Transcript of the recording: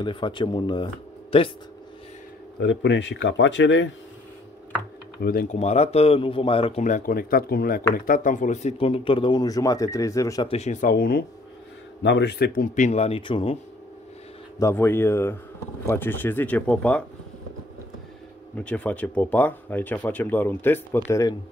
Le facem un test. Repunem și capacele. Vedem cum arată. Nu vă mai arăt cum le-am conectat, cum nu le-am conectat. Am folosit conductor de 1,5, 3, 0, 75 sau 1. N-am reușit să-i pun pin la niciunul. Dar voi faceți ce zice Popa, nu ce face Popa. Aici facem doar un test pe teren.